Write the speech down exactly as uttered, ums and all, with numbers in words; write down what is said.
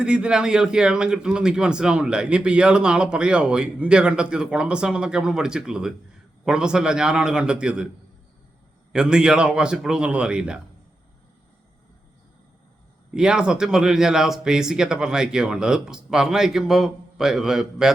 രീതിയിലാണ് ഇയാൾക്ക് എണ്ണം കിട്ടുന്നതെന്ന് എനിക്ക് മനസ്സിലാവുന്നില്ല. ഇനിയിപ്പോൾ ഇയാൾ നാളെ പറയാവോ ഇന്ത്യ കണ്ടെത്തിയത് കൊളംബസ് ആണെന്നൊക്കെ നമ്മൾ പഠിച്ചിട്ടുള്ളത്, കൊളംബസ് അല്ല ഞാനാണ് കണ്ടെത്തിയത് എന്ന് ഇയാൾ അവകാശപ്പെടുമെന്നുള്ളത് അറിയില്ല. ഇയാളെ സത്യം പറഞ്ഞു കഴിഞ്ഞാൽ ആ സ്പേസിക്കത്തെ പറഞ്ഞയക്കുക വേണ്ടത്. അത് പറഞ്ഞയക്കുമ്പോൾ.